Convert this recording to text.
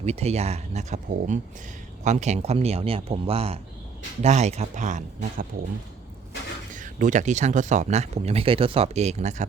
วิทยานะครับผม ความแข็งความเหนียวเนี่ยผมว่า ได้ครับผ่านนะครับผม ดูจากที่ช่างทดสอบนะ ผมยังไม่เคยทดสอบเองนะครับ